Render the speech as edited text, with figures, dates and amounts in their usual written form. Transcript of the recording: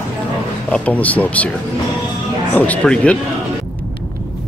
Up on the slopes here. That looks pretty good.